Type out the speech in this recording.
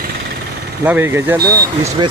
50 గజాలు ఈస్ట్.